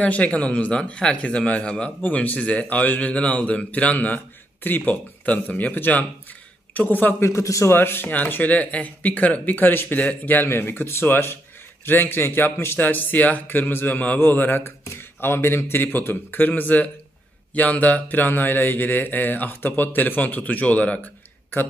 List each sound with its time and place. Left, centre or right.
0.0 s a man's voice: centre
7.2 s a man's voice: left
7.7 s a man's voice: left